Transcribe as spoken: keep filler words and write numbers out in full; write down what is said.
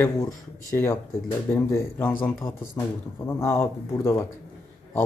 Vur, bir şey yap dediler. Benim de ranzanın tahtasına vurdum falan. Aa abi burada bak.